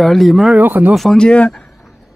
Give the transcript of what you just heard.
里面有很多房间。